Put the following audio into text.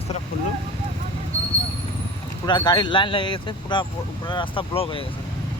রাস্তাটা খুললো, পুরা গাড়ির লাইন লেগে গেছে, পুরা পুরা রাস্তা ব্লক হয়ে গেছে।